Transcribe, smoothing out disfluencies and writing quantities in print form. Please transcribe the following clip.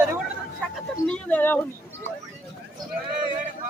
নিয়ে দেয় এখনই।